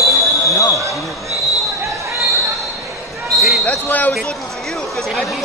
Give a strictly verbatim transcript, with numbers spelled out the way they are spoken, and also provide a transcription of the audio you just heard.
No, he didn't. Didn't, That's why I was looking to you, because I didn't.